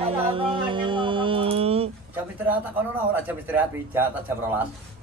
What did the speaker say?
Jam istirahat tak kono ora jam istirahat iki jatah jam 12.